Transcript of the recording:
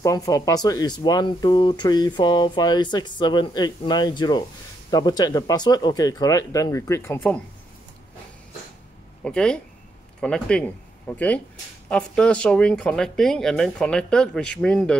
Prompt for password is 123456789 0. Double check the password. Okay, correct. Then we click confirm. Okay, connecting. Okay, after showing connecting and then connected, which means the